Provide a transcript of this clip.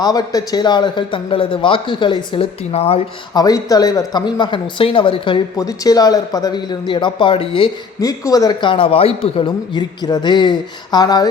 மாவட்ட செயலாளர்கள் தங்களது வாக்குகளை செலுத்தினால் அவைத்தலைவர் தமிழ்மகன் உசைன் அவர்கள் பொதுச் செயலாளர் பதவியிலிருந்து எடப்பாடியை நீக்குவதற்கான வாய்ப்புகளும் இருக்கிறது. ஆனால்